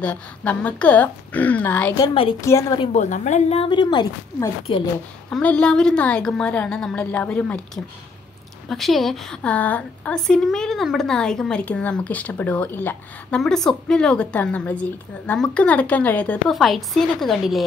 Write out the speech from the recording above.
നമുക്ക് നായകൻ മരിക്കുക എന്ന് പറയുമ്പോൾ നമ്മളെല്ലാവരും മരിക്കുമല്ലേ? നമ്മളെല്ലാവരും നായകന്മാരാണ്, നമ്മളെല്ലാവരും മരിക്കും. പക്ഷേ ആ സിനിമയിൽ നമ്മുടെ നായകൻ മരിക്കുന്നത് നമുക്ക് ഇഷ്ടപ്പെടുമോ? ഇല്ല. നമ്മുടെ സ്വപ്ന ലോകത്താണ് നമ്മൾ ജീവിക്കുന്നത്. നമുക്ക് നടക്കാൻ കഴിയാത്തത് ഇപ്പോൾ ഫൈറ്റ് സീനൊക്കെ കണ്ടില്ലേ?